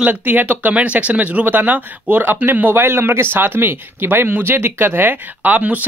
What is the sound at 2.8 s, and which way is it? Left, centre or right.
Speech, right.